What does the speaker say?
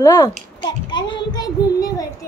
कल हम कहीं घूमने गए थे।